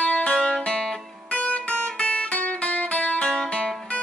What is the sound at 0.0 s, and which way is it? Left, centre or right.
Music, left.